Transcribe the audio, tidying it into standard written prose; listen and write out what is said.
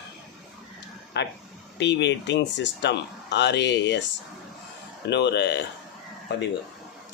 Activating system RAS ஒரு பதிவு.